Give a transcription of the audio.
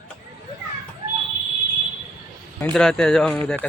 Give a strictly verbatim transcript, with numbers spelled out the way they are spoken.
મિત્રો, અત્યારે જો અમે બધા.